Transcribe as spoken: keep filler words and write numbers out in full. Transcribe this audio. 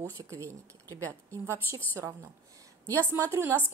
Пофиг веники. Ребят, им вообще все равно. Я смотрю, насколько